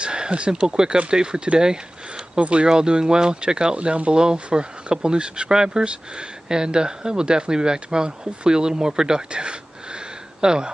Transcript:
A simple quick update for today. Hopefully you're all doing well. Check out down below for a couple new subscribers, and I will definitely be back tomorrow, and hopefully a little more productive. Oh.